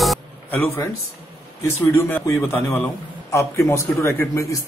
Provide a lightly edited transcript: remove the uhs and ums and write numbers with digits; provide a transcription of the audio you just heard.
hello friends, इस video में आपको ये बताने वाला हूँ आपके मॉस्किटो रैकेट में इस